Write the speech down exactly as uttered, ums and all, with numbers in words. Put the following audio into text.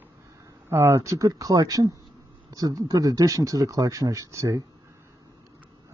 Uh, it's a good collection. It's a good addition to the collection, I should say.